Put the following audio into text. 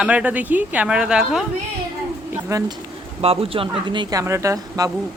ক্যামেরাটা দেখি, ক্যামেরা দেখো। ইভেন্ট বাবুর জন্মদিনে এই ক্যামেরাটা বাবু।